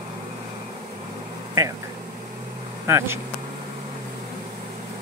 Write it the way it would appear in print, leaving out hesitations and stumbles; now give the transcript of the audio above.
Evo ga. Znači.